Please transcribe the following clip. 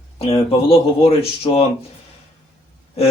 Павло говорить, що